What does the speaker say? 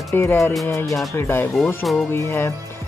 रह रहे हैं या फिर डाइवोर्स हो गई है।